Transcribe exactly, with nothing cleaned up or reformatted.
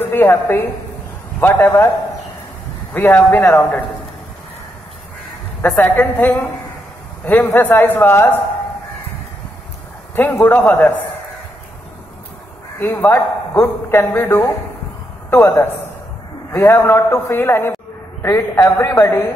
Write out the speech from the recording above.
Be happy whatever we have been around with. The second thing he emphasized was think good of others. What good can we do to others? We have not to feel any, treat everybody.